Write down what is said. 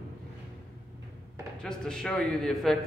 Just to show you the effect